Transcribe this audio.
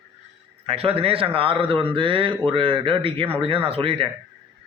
ஆக்சுவலாக தினேஷ் அங்கே ஆடுறது வந்து ஒரு டர்ட்டி கேம் அப்படிங்கிறத நான் சொல்லிட்டேன்.